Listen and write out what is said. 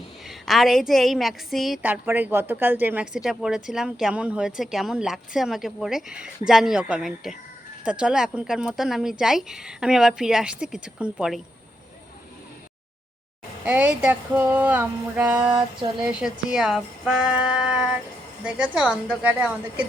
আর এই যে এই ম্যাক্সি, তারপরে গতকাল যে ম্যাক্সিটা পরেছিলাম কেমন হয়েছে, কেমন লাগছে আমাকে পরে জানিও কমেন্টে। তা চলো এখনকার মতন আমি যাই, আমি আবার ফিরে আসছি কিছুক্ষণ পরেই। এই দেখো আমরা চলে এসেছি আবার। দেখেছো অন্ধকারে আমাদেরকে।